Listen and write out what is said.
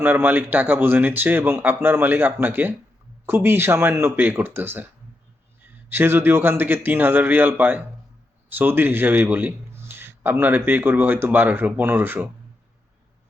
আপনার মালিক টাকা বুঝে নিচ্ছে এবং আপনার মালিক আপনাকে খুবই সামান্য পে করতেছে। সে যদি ওখান থেকে 3000 রিয়াল পায়, সৌদির হিসাবেই বলি, আপনারে পে করবে হয়তো 1200, 1500।